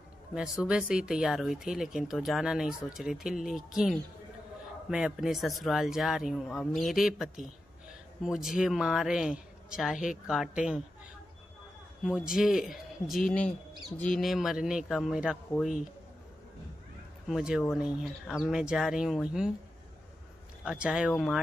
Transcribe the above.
मैं सुबह से ही तैयार हुई थी, लेकिन तो जाना नहीं सोच रही थी, लेकिन मैं अपने ससुराल जा रही हूँ और मेरे पति मुझे मारें चाहे काटें, मुझे जीने जीने मरने का मेरा कोई मुझे वो नहीं है। अब मैं जा रही हूँ वहीं, और चाहे वो मार।